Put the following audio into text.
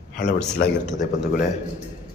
ಅಳವಡಿಸಲಾಗಿರ್ತದೆ ಬಂಧುಗಳೇ.